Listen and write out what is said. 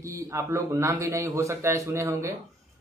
कि आप लोग नाम भी नहीं हो सकता है सुने होंगे।